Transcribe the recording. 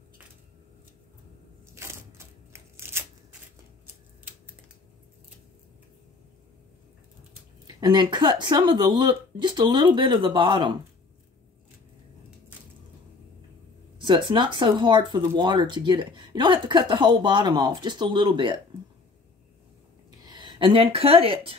And then cut some of the look, just a little bit of the bottom. So it's not so hard for the water to get it. You don't have to cut the whole bottom off, just a little bit. And then cut it.